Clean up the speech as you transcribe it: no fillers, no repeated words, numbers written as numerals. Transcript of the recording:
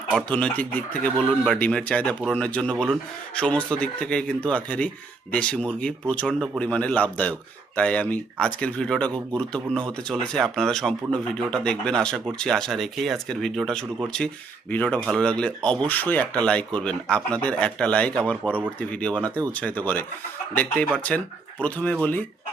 অর্থনৈতিক দিক থেকে বলুন বা ডিমের চাহিদা পূরণের জন্য বলুন, সমস্ত দিক থেকেই কিন্তু আখেরি দেশি মুরগি প্রচণ্ড পরিমাণে লাভদায়ক। তাই আমি আজকের ভিডিওটা খুব গুরুত্বপূর্ণ হতে চলেছে, আপনারা সম্পূর্ণ ভিডিওটা দেখবেন আশা করছি। আশা রেখেই আজকের ভিডিওটা শুরু করছি। ভিডিওটা ভালো লাগলে অবশ্যই একটা লাইক করবেন, আপনাদের একটা লাইক আমার পরবর্তী ভিডিও বানাতে উৎসাহিত করে। দেখতেই পাচ্ছেন, প্রথমে বলি।